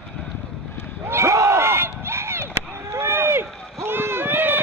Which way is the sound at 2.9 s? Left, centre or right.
Right.